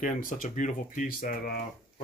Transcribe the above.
Again, such a beautiful piece that.